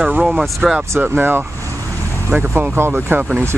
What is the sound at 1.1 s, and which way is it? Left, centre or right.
Speech, right.